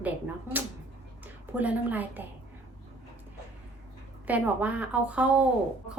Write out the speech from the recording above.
เด็ดเนาะ พูดแล้วน้ำลายแตก แฟนบอกว่าเอาเข้า